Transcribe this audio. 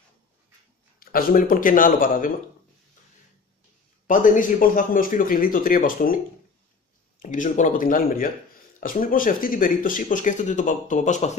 Ας δούμε λοιπόν και ένα άλλο παράδειγμα. Πάντα εμείς λοιπόν θα έχουμε ως φύλλο κλειδί το 3 μπαστούνι. Γυρίζω λοιπόν από την άλλη μεριά. Ας πούμε λοιπόν σε αυτή την περίπτωση πώς σκέφτονται το παπά σπαθί.